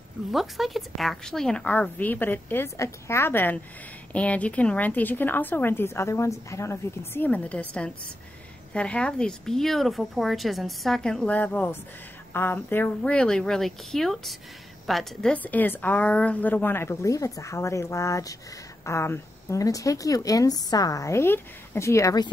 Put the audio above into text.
Looks like it's actually an RV, but it is a cabin, and you can rent these. You can also rent these other ones. I don't know if you can see them in the distance, that have these beautiful porches and second levels. They're really, really cute. But this is our little one. I believe it's a Holiday Lodge. I'm going to take you inside and show you everything.